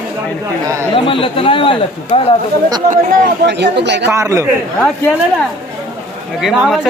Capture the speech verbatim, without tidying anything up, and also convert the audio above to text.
तुला म्हणलं तर नाही म्हणलं तू काय लावतो? कारलं. हा, केलं ना. घे मामा.